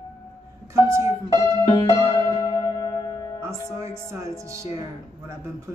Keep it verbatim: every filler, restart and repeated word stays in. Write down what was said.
Coming to you from Brooklyn, New York. I'm so excited to share what I've been putting.